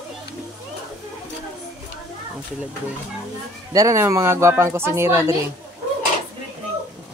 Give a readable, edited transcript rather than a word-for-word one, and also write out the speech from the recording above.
Ang sila dre. Dara na mga gwapang kusinira dre.